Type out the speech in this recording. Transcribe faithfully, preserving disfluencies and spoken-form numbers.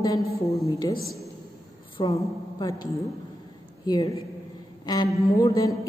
Than four meters from patio here and more than.